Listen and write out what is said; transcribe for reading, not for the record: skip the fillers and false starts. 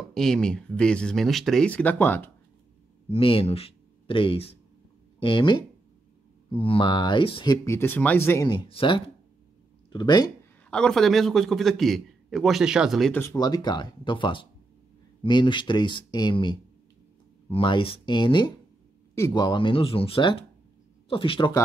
M vezes menos 3, que dá quanto? Menos 3m mais, repita esse mais n, certo? Tudo bem? Agora vou fazer a mesma coisa que eu fiz aqui. Eu gosto de deixar as letras pro lado de cá. Então, eu faço menos 3m mais n igual a menos 1, certo? Só fiz trocar.